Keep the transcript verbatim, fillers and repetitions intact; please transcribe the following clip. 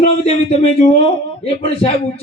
દેવી તમે જુઓ, એ પણ સાહેબ.